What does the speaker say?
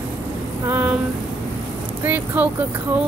Grape Coca-Cola.